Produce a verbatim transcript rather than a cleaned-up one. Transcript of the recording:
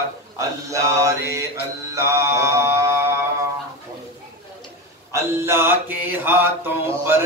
अल्लाह रे अल्लाह। अल्लाह के हाथों पर।